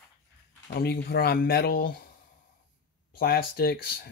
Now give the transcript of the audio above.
You can put it on metal, plastics.